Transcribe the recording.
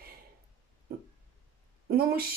Но